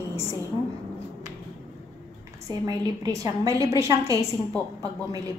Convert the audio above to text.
Casing. Kasi may libre siyang casing po pag bumili.